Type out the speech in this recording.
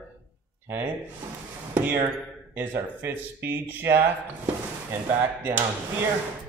Okay, here is our fifth speed shaft, and back down here.